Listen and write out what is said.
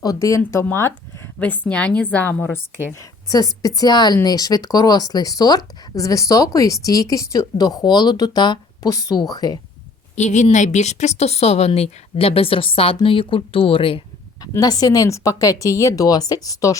Один томат весняні заморозки. Це спеціальний швидкорослий сорт з високою стійкістю до холоду та посухи. І він найбільш пристосований для безрозсадної культури. Насінин в пакеті є досить, 100.